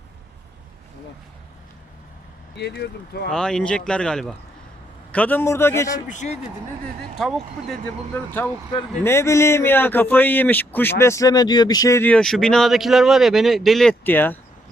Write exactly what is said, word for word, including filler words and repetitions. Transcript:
Geliyordum tuhaf. Aa, inecekler galiba. Kadın burada geç. Kadar bir şey dedi. Ne dedi? Tavuk mu dedi? Bunları tavukları dedi. Ne bileyim ya, kafayı yemiş. Kuş besleme diyor, bir şey diyor. Şu binadakiler var ya, beni deli etti ya.